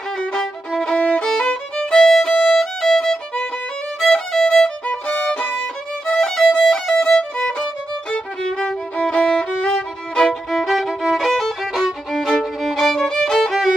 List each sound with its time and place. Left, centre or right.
0.2 s violin: centre
0.9 s violin: left
1.2 s violin: centre
1.5 s music: centre
2.1 s violin: centre
4.0 s music: centre
4.8 s violin: left
6.0 s music: centre
6.7 s violin: centre
8.1 s music: centre
9.2 s violin: centre
10.5 s music: centre